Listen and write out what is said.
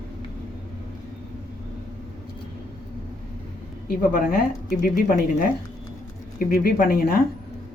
இப்போ பாருங்கள், இப்படி இப்படி பண்ணிவிடுங்க. இப்படி இப்படி பண்ணிங்கன்னா.